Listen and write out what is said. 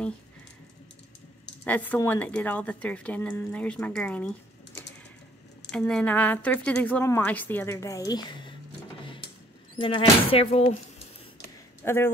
That's the one that did all the thrifting, and there's my granny. And then I thrifted these little mice the other day. And then I have several other